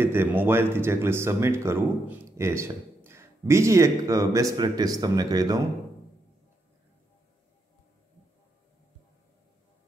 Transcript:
રીતે મોબાઈલથી checklist submit કરવું એ છે. બીજી એક બેસ્ટ પ્રેક્ટિસ તમને કહી દઉં.